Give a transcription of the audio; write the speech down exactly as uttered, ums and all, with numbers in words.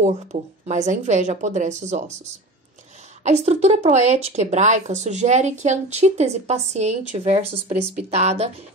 Corpo, mas a inveja apodrece os ossos. A estrutura poética hebraica sugere que a antítese paciente versus precipitada.